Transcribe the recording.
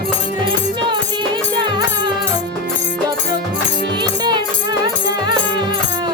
চলে যাও, যত খুশি ব্যথা দাও।